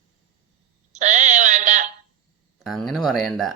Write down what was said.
വേണ്ട. അങ്ങനെ പറയണ്ട.